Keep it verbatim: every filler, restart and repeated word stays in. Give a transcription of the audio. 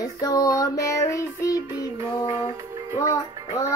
Saw Mary sleepy. Whoa, whoa, whoa.